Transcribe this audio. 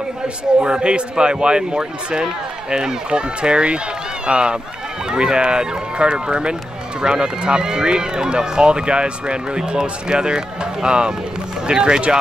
We're paced by Wyatt Mortensen and Colton Terry. We had Carter Berman to round out the top three, and all the guys ran really close together. Did a great job.